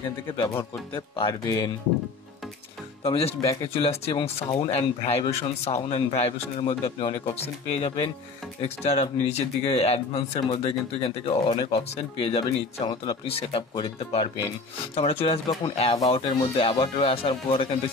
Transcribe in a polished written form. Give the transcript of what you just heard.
এখান থেকে ব্যবহার করতে পারবেন। তো আমি জাস্ট ব্যাকে চলে আসছি এবং sound and vibration, sound and ভাইব্রেশনের মধ্যে আপনি অনেক অপশন পেয়ে যাবেন। এক্সট্রা আপনি নিচের দিকে অ্যাডভান্সের মধ্যে কিন্তু এখান থেকে অনেক অপশন পেয়ে যাবেন, ইচ্ছা মতন আপনি সেট আপ করে দিতে পারবেন। তো আমরা চলে আসবো এখন অ্যাবাউটের মধ্যে। অ্যাবাউটে আসার পর এখান থেকে